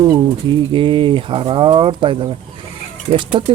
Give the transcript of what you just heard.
ಹೀಗೆ ಹಾರಾಡ್ತಾ ಇದ್ದಾವೆ. ಎಷ್ಟೊತ್ತಿಗೆ.